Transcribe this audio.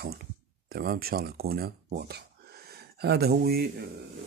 هون. تمام، إن شاء الله تكون واضحة. هذا هو.